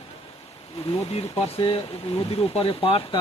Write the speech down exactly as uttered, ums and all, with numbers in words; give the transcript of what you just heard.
নদীর পাশে, নদীর ওপারে পাটটা।